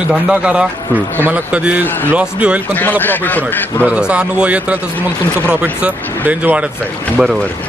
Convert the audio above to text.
धंदा करा, तुम्हाला कधी लॉस बी होईल पण तुम्हाला प्रॉफिट पण होईल. तुम्हाला जसा अनुभव येत राहील तसं तुम्हाला तुमचं प्रॉफिटचं रेंज वाढत जाईल. बरोबर.